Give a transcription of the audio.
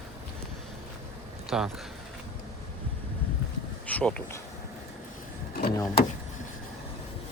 Так. Що тут по ньому?